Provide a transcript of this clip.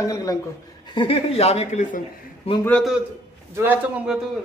Gílangku. Yame kílísém. Mímbír tu, Jorhat sok mímbír tu.